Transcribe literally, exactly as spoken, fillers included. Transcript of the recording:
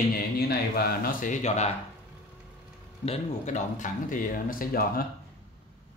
Nhẹ như thế này và nó sẽ dò đà. Đến một cái đoạn thẳng thì nó sẽ dò hết.